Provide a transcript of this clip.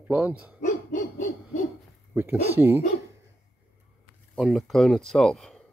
Plant, we can see on the cone itself.